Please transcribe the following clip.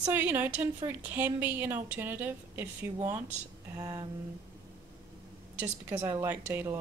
So, you know, tinned fruit can be an alternative if you want. Just because I like to eat a lot.